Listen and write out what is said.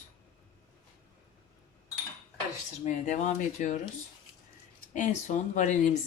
Karıştırmaya devam ediyoruz. En son vanilimizi